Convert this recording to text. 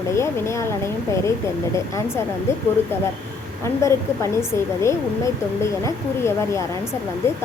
வினையாளனையும் பெயரை தேர்ந்தெடு. ஆன்சர் வந்து பொறுத்தவர். அன்பருக்கு பணி செய்வதே உண்மை தொண்டு என கூறியவர் யார்? ஆன்சர் வந்து.